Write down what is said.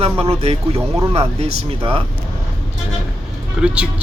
말로 돼 있고 영어로는 안 돼 있습니다. 예. 그리고.